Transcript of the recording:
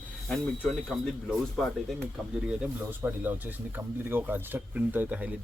And మీకు చూడండి, complete blouse part అయితే మీకు కంప్లీట్గా అయితే బ్లౌజ్ పార్ట్ ఇలా వచ్చేసింది. కంప్లీట్గా ఒక అజ్రక్ ప్రింట్ అయితే హైలైట్.